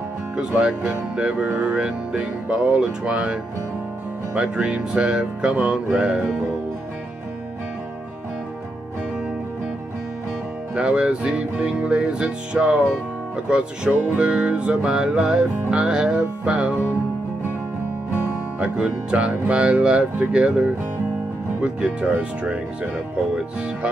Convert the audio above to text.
'Cause like a never-ending ball of twine, my dreams have come unraveled. Now as evening lays its shawl across the shoulders of my life, I have found I couldn't tie my life together with guitar strings and a poet's heart.